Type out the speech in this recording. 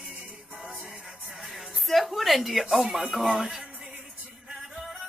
Sehun and D. Oh my god.